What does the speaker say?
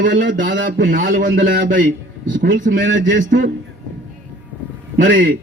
లెవెల్లో దాదాపు 450 schools manage చేస్తూ మరి.